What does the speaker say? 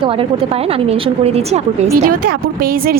Order করতে পারেন, আমি মেনশন করে দিচ্ছি আপুর পেজ। ভিডিওতে আপুর পেজের।